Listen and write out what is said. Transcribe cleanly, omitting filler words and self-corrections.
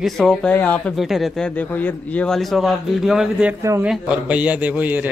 ये शॉप है, यहाँ पे बैठे रहते हैं। देखो ये वाली शॉप आप वीडियो में भी देखते होंगे। और भैया देखो ये रहे।